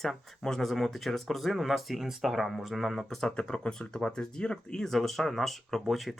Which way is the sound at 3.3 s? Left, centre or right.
Centre.